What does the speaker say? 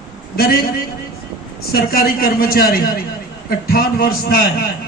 દરેક સરકારી કર્મચારી 58 વર્ષ થાય.